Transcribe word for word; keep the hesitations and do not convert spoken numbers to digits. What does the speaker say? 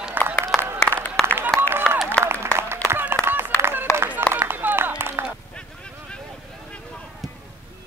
Κάνε πάσα, δεν περιμένεις να την μπάλα.